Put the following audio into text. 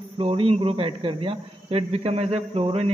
Fluorine group add कर दिया, तो it become as a fluorine.